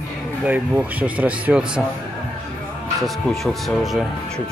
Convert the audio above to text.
Дай бог, все срастется. Соскучился уже чуть.